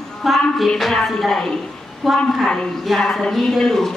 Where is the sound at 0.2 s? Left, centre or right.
Centre.